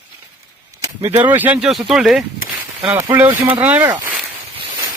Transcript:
मी दरवर्षी यांच्या तोडले, पण आता पुढल्या वर्षी मात्र नाही बघा.